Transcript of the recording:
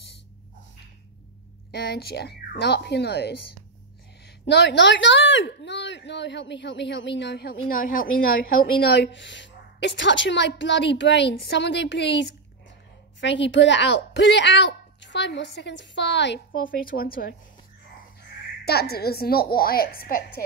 And yeah, now up your nose. No, no, no! No, no, help me, help me, help me, no, help me, no, help me, no, help me, no. It's touching my bloody brain. Somebody please. Frankie, put it out. Put it out! 5 more seconds. 5, 4, 3, 2, 1, 0. That was not what I expected.